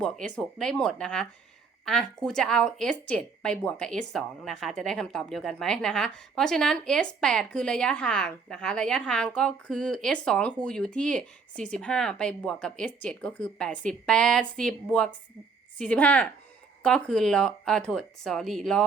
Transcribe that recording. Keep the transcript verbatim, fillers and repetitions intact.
บวก เอส หก ได้หมดนะคะ อ่ะครูจะเอา เอส เจ็ด ไปบวกกับ เอส สอง นะคะ จะได้คำตอบเดียวกันไหมนะคะ เพราะฉะนั้น เอส แปด คือระยะทางนะคะ ระยะทางก็คือ เอส สอง ครูอยู่ที่ สี่สิบห้า ไปบวกกับ เอส เจ็ด ก็คือ แปดสิบ แปดสิบ บวก สี่สิบห้า ก็คือเออโทษ sorry.